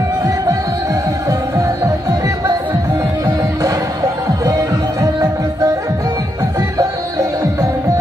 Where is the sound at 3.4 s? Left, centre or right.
Right.